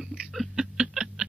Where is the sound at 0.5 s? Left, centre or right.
Centre.